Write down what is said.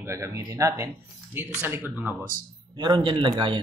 Gagamitin natin dito sa likod mga boss, meron dyan lagayan.